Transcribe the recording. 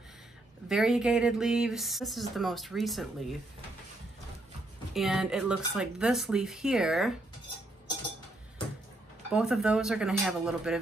Variegated leaves. This is the most recent leaf. And it looks like this leaf here, both of those are gonna have a little bit of